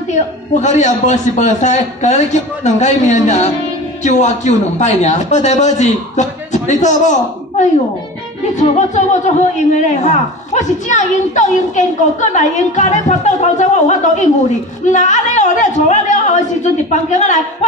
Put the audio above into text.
对。我佮你也无是无使，共你救我两摆命尔，救我救两摆尔，无代无志，你做某。哎呦，你娶我做某足好用的咧哈！我是正用倒用坚固，阁来用家咧拍倒头前，我有法度应付你。毋若按呢哦，你娶我了后的时阵，伫房间仔内，我。